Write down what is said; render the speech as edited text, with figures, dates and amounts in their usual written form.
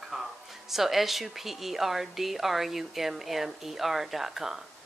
So superdrummer.com.